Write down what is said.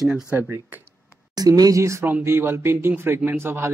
Fabric. This image is from the wall painting fragments of